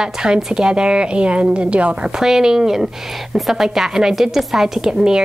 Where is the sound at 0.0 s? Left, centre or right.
Centre.